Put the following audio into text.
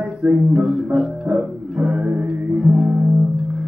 Zinge met hem mee.